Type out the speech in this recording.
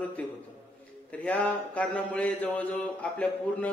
मृत्यू होतो. तर ह्या कारणामुळे जवळजवळ आपल्या पूर्ण.